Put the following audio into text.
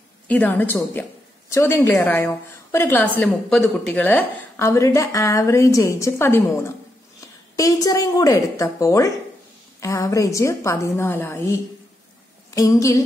ഇതാണ് ചോദ്യം. ചോദ്യം ക്ലിയർ ആയോ? ഒരു ക്ലാസ്സിൽ 30 കുട്ടികള്, അവരുടെ ആവറേജ് ഏജ് 13. ടീച്ചറേയും കൂടെ എടുത്തപ്പോൾ ആവറേജ് 14ആയി. എങ്കിൽ